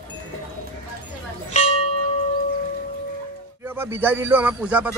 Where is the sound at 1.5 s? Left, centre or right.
Centre.